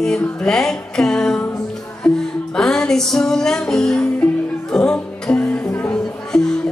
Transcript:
Blackout, mani sulla mia bocca.